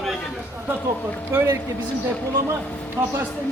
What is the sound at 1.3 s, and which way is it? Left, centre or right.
Speech, right.